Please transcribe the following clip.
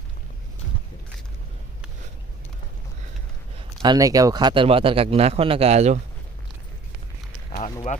આને કે ખાતર બાતર કાંઈક નાખો ને કે આ જો. આનું.